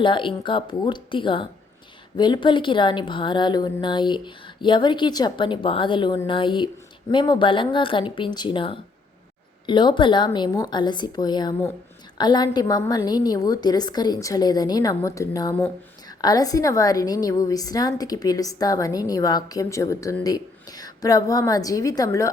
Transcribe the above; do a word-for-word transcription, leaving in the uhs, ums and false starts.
ఇంకా పూర్తిగా వెలుపలికి రాని భారాలు ఉన్నాయి. ఎవరికీ చెప్పని బాధలు ఉన్నాయి. మేము బలంగా కనిపించిన లోపల మేము అలసిపోయాము. అలాంటి మమ్మల్ని నీవు తిరస్కరించలేదని నమ్ముతున్నాము. అలసిన వారిని నీవు విశ్రాంతికి పిలుస్తావని నీ వాక్యం చెబుతుంది. ప్రభా, మా జీవితంలో.